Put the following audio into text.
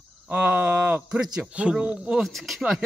아, 그렇죠. 그러고 특히.